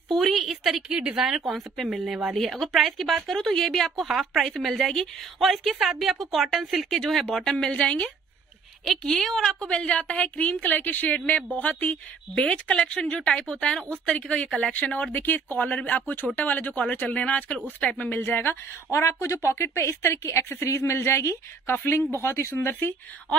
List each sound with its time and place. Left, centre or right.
0.1 s a sound: centre
0.8 s a woman's voice: centre
1.2 s a woman's voice: centre
9.0 s a woman's voice: centre
14.7 s a woman's voice: left
18.9 s a woman's voice: left